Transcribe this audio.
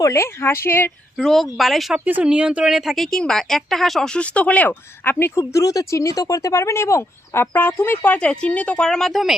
করলে হাঁসের রোগ বালাই সব কিছু নিয়ন্ত্রণে থাকে, কিংবা একটা হাঁস অসুস্থ হলেও আপনি খুব দ্রুত চিহ্নিত করতে পারবেন এবং প্রাথমিক পর্যায়ে চিহ্নিত করার মাধ্যমে।